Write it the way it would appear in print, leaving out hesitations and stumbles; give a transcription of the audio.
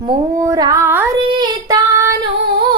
ಮುರಾರಿ ತಾನು.